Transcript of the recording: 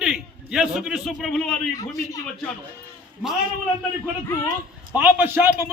యేసుక్రీస్తు ప్రభుల వారు ఈ భూమి మీదకి వచ్చారు. మానవులందరి కొరకు పాప శాపము.